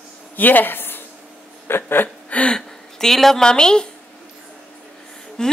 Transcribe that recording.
Yes. Do you love Mommy?